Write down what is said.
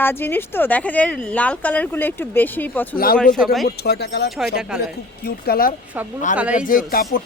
জিনিস তো দেখা যায় লাল কালারগুলো একটু বেশি পছন্দ করে লাল বলতে এটা সবাই। মোট 6টা কালার, ছয়টা colour। খুব কিউট কালার। আর সবগুলো কালারই যে কাপড়।